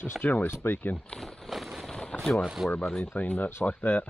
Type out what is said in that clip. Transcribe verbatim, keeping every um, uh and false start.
Just generally speaking, you don't have to worry about anything nuts like that.